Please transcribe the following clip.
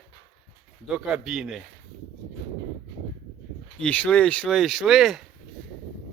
до кабіни. Ішли, йшли, йшли.